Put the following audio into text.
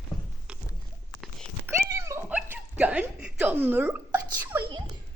Klima açıkken camları açmayın.